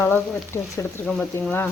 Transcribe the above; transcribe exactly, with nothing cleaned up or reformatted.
அளவுக்கு வெட்டி வச்சு எடுத்துருக்கோம் பார்த்தீங்களா?